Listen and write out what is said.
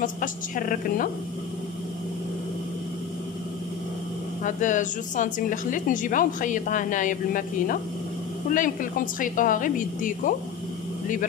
ما تبقاش تحرك لنا. هاد 2 سنتيم اللي خليت نجيبها ونخيطها هنايا بالماكينه، ولا يمكن لكم تخيطوها غير بيديكم.